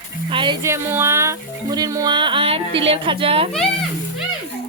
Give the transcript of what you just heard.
আর এই যে মোয়া, মুড়ির মোয়া আর তিলের খাজা।